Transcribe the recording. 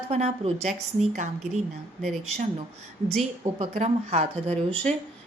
મહત્વના પ્રોજેક્ટ્સની કામગીરીના નિરીક્ષણનો જે ઉપક્રમ હાથ ધર્યો છે.